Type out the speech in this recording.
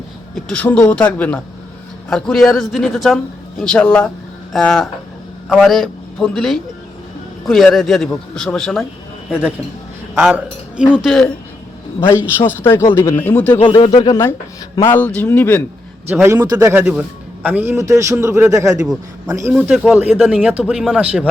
একটু সন্দেহ থাকবে না। আর কুরিয়ারে যদি নিতে চান ইনশাল্লাহ আমারে ফোন দিলেই কুরিয়ারে দিয়ে দিব, কোনো সমস্যা নাই। এই দেখেন, আর ইমুতে ভাই সহজ কথায় কল দিবেন না, ইমুতে কল দেওয়ার দরকার নাই। মাল নিবেন যে ভাই ইমুতে দেখাই দিবেন, আমি ইমুতে সুন্দর করে দেখাই দিব। মানে ইমুতে কল ইদানিং এত পরিমাণ আসে ভাই।